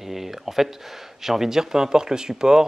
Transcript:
Et en fait, j'ai envie de dire, peu importe le support.